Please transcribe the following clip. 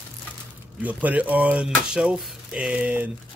You'll put it on the shelf and